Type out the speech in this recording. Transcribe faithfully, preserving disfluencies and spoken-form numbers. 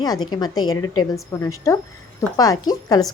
ಅದಕ್ಕೆ ಮತ್ತೆ ಎರಡು ಟೇಬಲ್ ಸ್ಪೂನಷ್ಟು ತುಪ್ಪ ಹಾಕಿ ಕಲಸ್.